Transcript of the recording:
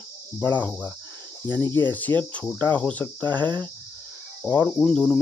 बड़ा होगा, यानी कि HCF छोटा हो सकता है और उन दोनों में।